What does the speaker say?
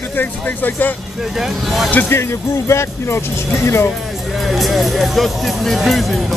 Things and things like that. Say again? Just getting your groove back, you know, just, you know. Yeah. Just keep me busy.